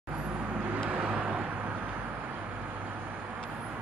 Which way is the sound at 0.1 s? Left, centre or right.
Right.